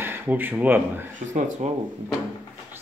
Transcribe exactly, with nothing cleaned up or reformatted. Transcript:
В общем, ладно. шестнадцать валов.